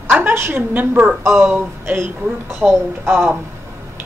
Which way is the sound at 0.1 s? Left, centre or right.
Right.